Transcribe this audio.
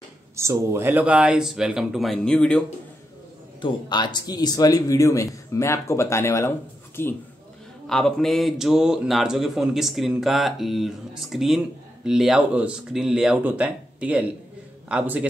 So hello guys, welcome to my new video. तो आज की इस वाली वीडियो में मैं आपको बताने वाला हूँ कि आप अपने जो नार्जो के फ़ोन की स्क्रीन का स्क्रीन लेआउट होता है, ठीक है, आप उसे।